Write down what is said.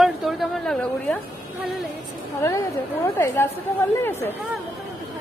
তোর কেমন লাগলো গুড়িয়া? ভালো লেগেছে। ভালো লেগেছে পুরোটাই? লাস্টটা ভালো লেগেছে? হ্যাঁ, মোটামুটি।